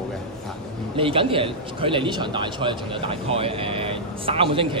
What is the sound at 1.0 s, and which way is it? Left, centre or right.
A man's voice, centre.